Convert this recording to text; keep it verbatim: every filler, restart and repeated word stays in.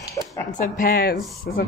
It's a pass. It's a